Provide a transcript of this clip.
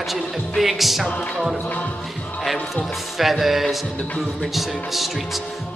Imagine a big samba carnival with all the feathers and the movements through the streets.